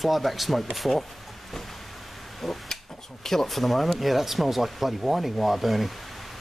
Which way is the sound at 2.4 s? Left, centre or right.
Centre.